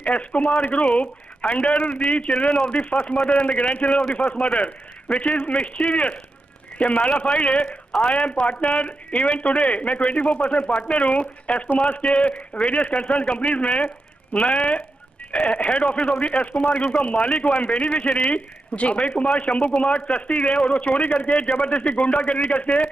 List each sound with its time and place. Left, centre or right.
0.0 s a man's voice: left